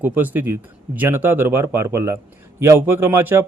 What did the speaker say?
उपस्थितीत जनता दरबार पार पडला. या उपक्रमाच्या.